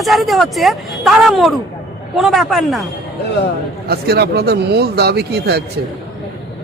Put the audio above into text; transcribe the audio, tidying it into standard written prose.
চারিতে হচ্ছে, তারা মরুক, কোনো ব্যাপার না। আজকের আপনাদের মূল দাবি কি থাকছে?